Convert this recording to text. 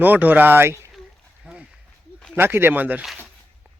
નો ઢોરાય, નાખી દે અંદર.